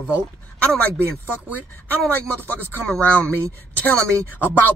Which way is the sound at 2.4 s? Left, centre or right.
Left.